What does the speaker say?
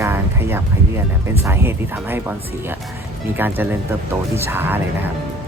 การขยับเขยื้อนเนี่ยเป็นสาเหตุที่ทำให้บอนสี มีการเจริญเติบโตที่ช้าเลยนะครับ